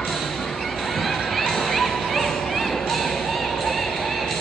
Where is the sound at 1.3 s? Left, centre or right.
Centre.